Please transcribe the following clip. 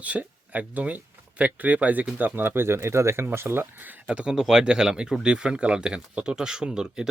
হচ্ছে একদমই ফ্যাক্টরি প্রাইসে কিন্তু আপনারা পেয়ে যাবেন। এটা দেখেন মাশাআল্লাহ, এতক্ষণ তো হোয়াইট দেখালাম, একটু ডিফারেন্ট কালার দেখেন কতটা সুন্দর। এটা।